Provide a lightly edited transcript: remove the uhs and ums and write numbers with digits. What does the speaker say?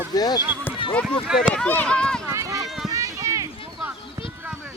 Wiesz? Robił teraz.